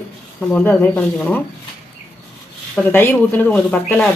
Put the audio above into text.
நம்ம வந்து அது மாதிரி பிணைஞ்சிக்கணும். இப்போ அந்த தயிர் ஊற்றுனது உங்களுக்கு பத்தலை.